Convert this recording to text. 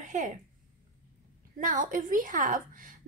Here. Now if we have